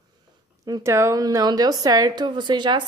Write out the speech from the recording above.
Então, não deu certo, vocês já